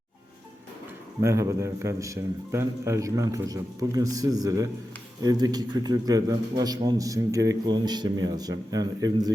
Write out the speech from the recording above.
Merhaba değerli kardeşlerim. Ben Ercüment Hoca. Bugün sizlere evdeki kötülüklerden ulaşmanız için gerekli olan işlemi yazacağım. Yani evinize